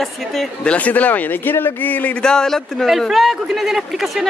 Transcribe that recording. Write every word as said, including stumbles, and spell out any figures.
Las siete. De las siete de la mañana. ¿Y qué era lo que le gritaba adelante? No, no. El flaco que no tiene explicaciones.